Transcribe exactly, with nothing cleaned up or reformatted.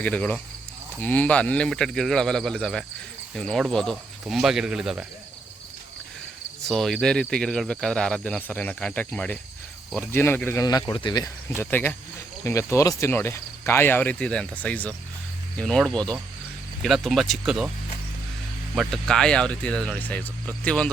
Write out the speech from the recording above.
ಗಿಡಗಳು ತುಂಬ ಅನ್ಲಿಮಿಟೆಡ್ ಗಿಡಗಳು ಅವೈಲೇಬಲ್ ಇದ್ದಾವೆ. ನೀವು ನೋಡ್ಬೋದು, ತುಂಬ ಗಿಡಗಳಿದ್ದಾವೆ. ಸೊ ಇದೇ ರೀತಿ ಗಿಡಗಳು ಬೇಕಾದರೆ ಆರಾಧ್ಯ ನರ್ಸರಿನ ಕಾಂಟ್ಯಾಕ್ಟ್ ಮಾಡಿ. ಒರಿಜಿನಲ್ ಗಿಡಗಳನ್ನ ಕೊಡ್ತೀವಿ. ಜೊತೆಗೆ ನಿಮಗೆ ತೋರಿಸ್ತೀನಿ ನೋಡಿ, ಕಾಯಿ ಯಾವ ರೀತಿ ಇದೆ ಅಂತ ಸೈಜು ನೀವು ನೋಡ್ಬೋದು. ಗಿಡ ತುಂಬ ಚಿಕ್ಕದು, ಬಟ್ ಕಾಯಿ ಯಾವ ರೀತಿ ಇದೆ ನೋಡಿ ಸೈಜು ಪ್ರತಿಯೊಂದು.